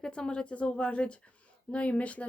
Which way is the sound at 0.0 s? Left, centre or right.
Centre.